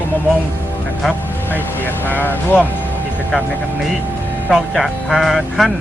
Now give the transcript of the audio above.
กรมประมงนะครับ ให้เกียรติมาร่วมกิจกรรมในครั้งนี้ เราจะพาท่าน